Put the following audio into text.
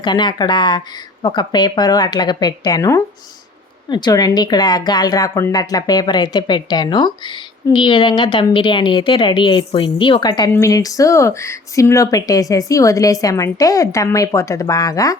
కానీ అక్కడ ఒక పేపరు అట్లాగా పెట్టాను. చూడండి, ఇక్కడ గాలి రాకుండా అట్లా పేపర్ అయితే పెట్టాను. ఈ విధంగా దమ్ బిర్యానీ అయితే రెడీ అయిపోయింది. ఒక 10 మినిట్స్ సిమ్లో పెట్టేసేసి వదిలేసామంటే దమ్ అయిపోతుంది బాగా.